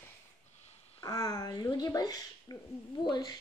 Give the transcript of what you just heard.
А люди больше.